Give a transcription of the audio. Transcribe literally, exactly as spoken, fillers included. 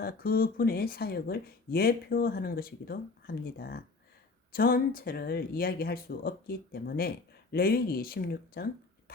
그분의 사역을 예표하는 것이기도 합니다. 전체를 이야기할 수 없기 때문에 레위기 십육 장.